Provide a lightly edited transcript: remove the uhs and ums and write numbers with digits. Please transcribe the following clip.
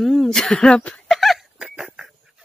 Sarap.